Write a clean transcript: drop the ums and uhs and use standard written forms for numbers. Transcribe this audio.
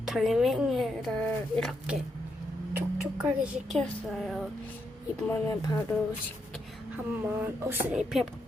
돌멩이를 이렇게 촉촉하게 식혔어요. 이번엔 바로 한번 옷을 입혀볼게요.